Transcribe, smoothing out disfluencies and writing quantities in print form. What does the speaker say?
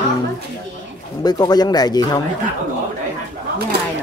Không biết có cái vấn đề gì không?